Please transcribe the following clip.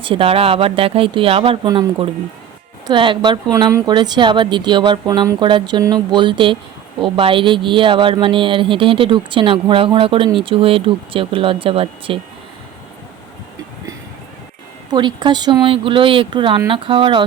দাঁড়া আবার দেখাই, তুই আবার প্রণাম করবি। তো একবার প্রণাম করেছে, আবার দ্বিতীয়বার প্রণাম করার জন্য বলতে ও বাইরে গিয়ে আবার মানে আর হেঁটে হেঁটে ঢুকছে না, ঘোড়া ঘোড়া করে নিচু হয়ে ঢুকছে, ওকে লজ্জা পাচ্ছে। পরীক্ষার সময়গুলোই একটু রান্না খাওয়ার।